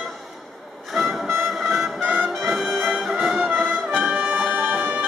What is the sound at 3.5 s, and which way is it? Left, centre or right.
Music, right.